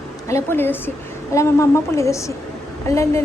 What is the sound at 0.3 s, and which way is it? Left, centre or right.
A woman's voice, centre.